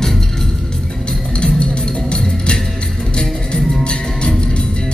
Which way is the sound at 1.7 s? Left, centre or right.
Left.